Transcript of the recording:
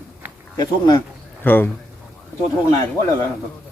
แค่ทุ่งนะ ครับ ทุ่งนาก็ว่าแล้วล่ะ